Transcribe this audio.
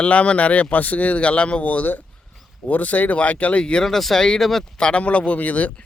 எல்லாமே நிறைய பஸ்ஸுக்கு இதுக்கு எல்லாமே போகுது. ஒரு சைடு வாய்க்கால், இரண்டு சைடுமே தடமுள்ள பூமி இது.